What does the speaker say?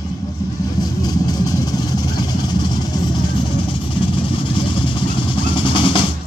(no speech)